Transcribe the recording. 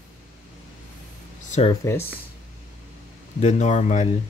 Surface, the normal.